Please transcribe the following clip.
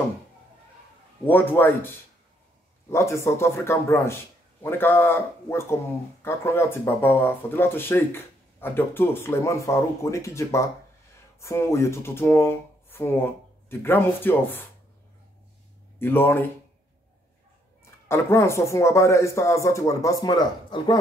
Worldwide láti South African branch, wọ́n ní ká welcome, ká kúrọ́yà àti bàbá wa Fadilatu Sheikh Dr. Suleiman Farouk Oníkíjìpá fún oyè tuntun tí wọ́n fún wọn, the Grand Mufti of Ìlọrin. Alukuran sọ fún wa bá dá ista'azati wal basmala. Alukuran.